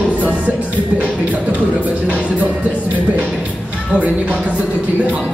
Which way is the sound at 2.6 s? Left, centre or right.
Right.